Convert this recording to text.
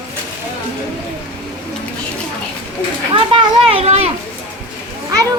આરું.